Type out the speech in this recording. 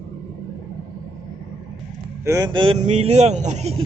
ตื่นตื่นมีเรื่อง